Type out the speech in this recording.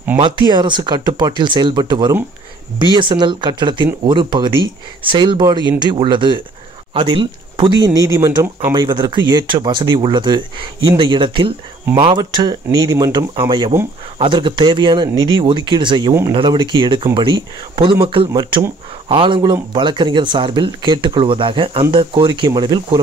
மத்திய அரசு கட்டுப்பாட்டில் செயல்பட்டு வரும் BSNL கட்டடத்தின் ஒரு பகுதி செயல்பாடு இன்றி உள்ளது. அதில் புதிய நீதிமன்றம் அமைவதற்கு ஏற்ற வசதி உள்ளது. இந்த இடத்தில் மாவட்ட நீதிமன்றம் அமையவும் அதற்கு தேவையான நிதி ஒதுக்கீடு செய்யவும் நடவடிக்கை எடுக்கும்படி பொதுமக்கள் மற்றும் ஆலங்குளம் வழக்கறிஞர் சார்பில் கேட்டுக்கொள்வதாக அந்த கோரிக்கை மனுவில் கூற.